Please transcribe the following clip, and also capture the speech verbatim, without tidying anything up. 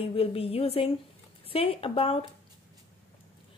Will be using, say, about